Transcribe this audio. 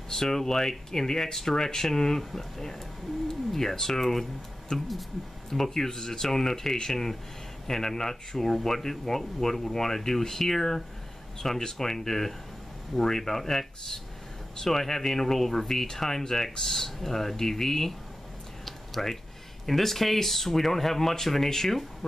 So like in the x direction, yeah, so the book uses its own notation, and I'm not sure what it would want to do here, so I'm just going to worry about x. So I have the integral over v times x dv, right? In this case, we don't have much of an issue.